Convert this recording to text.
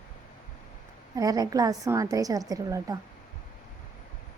അര ഗ്ലാസ് മാത്രമേ ചേർത്തിട്ടുള്ളൂ കേട്ടോ.